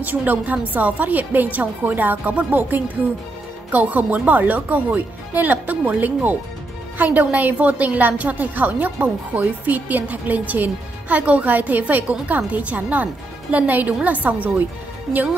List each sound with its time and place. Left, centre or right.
0.0 s speech: right